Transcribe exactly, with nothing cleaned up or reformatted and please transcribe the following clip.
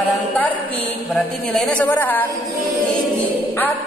Tarkik berarti nilainya sabaraha? Hiji.